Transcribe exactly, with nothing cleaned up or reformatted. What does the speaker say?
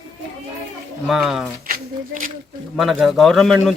మా మన గ- గవర్నమెంట్ నుంచి.